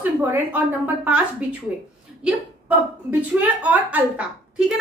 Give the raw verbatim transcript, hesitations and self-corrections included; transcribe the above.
Important. और number पांच बिछुए, ये बिछुए और अलता, ठीक है ना।